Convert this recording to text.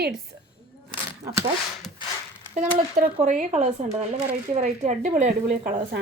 Beads. അപ്പോൾ ഇപ്പം നമ്മൾ ഇത്ര കുറേ കളേഴ്സ് ഉണ്ട്, നല്ല വെറൈറ്റി വെറൈറ്റി അടിപൊളി അടിപൊളി കളേഴ്സാണ്.